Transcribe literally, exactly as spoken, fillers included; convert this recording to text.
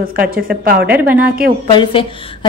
उसका अच्छे से पाउडर बना के ऊपर से।